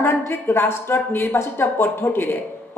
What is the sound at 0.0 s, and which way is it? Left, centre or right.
A woman's voice, left.